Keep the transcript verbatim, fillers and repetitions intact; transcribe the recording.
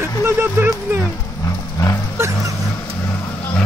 والله جد.